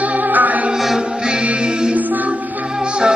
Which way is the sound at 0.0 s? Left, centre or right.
Right.